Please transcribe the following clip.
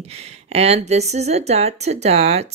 And this is a dot to dot.